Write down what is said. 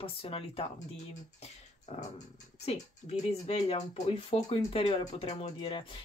passionalità, sì, vi risveglia un po' il fuoco interiore, potremmo dire.